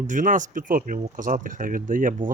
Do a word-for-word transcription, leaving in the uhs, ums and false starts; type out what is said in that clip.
дванадцять тисяч п'ятсот йому казати, хай віддає, бо.